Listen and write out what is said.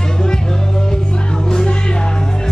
Of the buzz and bush life.